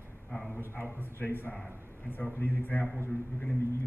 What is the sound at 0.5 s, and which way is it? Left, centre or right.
A man's voice, left.